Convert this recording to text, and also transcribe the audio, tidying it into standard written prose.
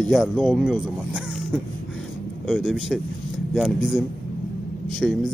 Yerli olmuyor o zaman. Öyle bir şey. Yani bizim şeyimiz.